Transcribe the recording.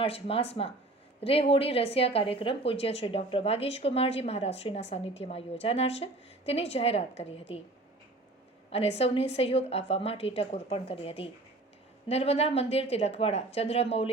March માસમાં રે હોળી રસિયા કાર્યક્રમ પૂજ્ય શ્રી ડોક્ટર વાગીશ કુમારજી મહારાજશ્રીના સાનિધ્યમાં યોજાનાર છે, તેની જાહેરાત કરી હતી અને સૌને સહયોગ આપવા માટે ટકોર પણ કરી હતી. નર્મદા મંદિર, તિલકવાડા, ચંદ્રમૌલી.